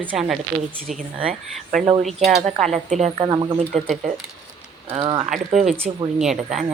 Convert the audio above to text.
ഒഴിച്ചാണ് അടുപ്പിൽ വെച്ചിരിക്കുന്നത്. വെള്ളം ഒഴിക്കാതെ കലത്തിലൊക്കെ നമുക്ക് മുറ്റത്തിട്ട് അടുപ്പിൽ വെച്ച് പുഴുങ്ങിയെടുക്കാം.